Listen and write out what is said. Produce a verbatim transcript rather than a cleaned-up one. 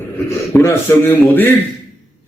ওনার সঙ্গে মোদির।